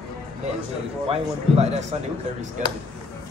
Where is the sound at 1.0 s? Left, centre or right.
Centre.